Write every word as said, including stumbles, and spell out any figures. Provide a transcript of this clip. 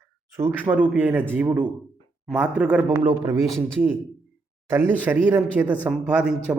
సూక్ష్మరూపి అయిన జీవుడు మాతృగర్భంలో ప్రవేశించి తల్లి శరీరం చేత సంపాదించ.